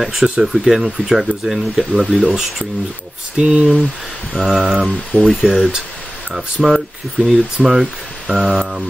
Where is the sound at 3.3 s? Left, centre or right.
Right.